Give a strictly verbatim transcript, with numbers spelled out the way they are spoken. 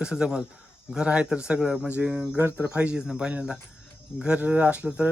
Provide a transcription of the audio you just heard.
कसं जमल? घर आहे तर सगळं, म्हणजे घर तर पाहिजेच ना पहिल्यांदा. घर असलं तर.